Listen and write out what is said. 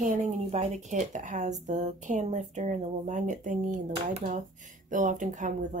Canning and you buy the kit that has the can lifter and the little magnet thingy and the Widemouth, they'll often come with